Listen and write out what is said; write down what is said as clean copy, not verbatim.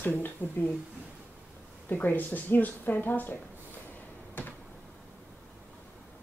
Student would be the greatest. He was fantastic.